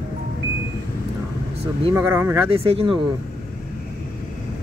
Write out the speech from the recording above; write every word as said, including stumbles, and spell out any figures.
Subimos, agora vamos já descer de novo.